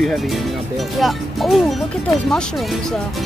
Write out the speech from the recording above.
Too heavy and you're not bailed. Yeah. Oh, look at those mushrooms though.